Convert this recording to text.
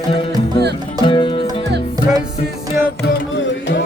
Sensiz yatamıyorum.